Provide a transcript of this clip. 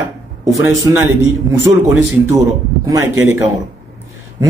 O fana ye sunna le di, musolu kɔni sin t'o rɔ, kuma ye kɛ le kan o rɔ.